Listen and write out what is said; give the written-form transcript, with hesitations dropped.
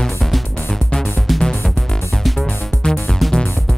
(no speech)